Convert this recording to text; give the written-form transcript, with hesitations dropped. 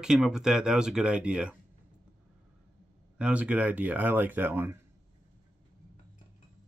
Came up with that, that was a good idea. That was a good idea. I like that one.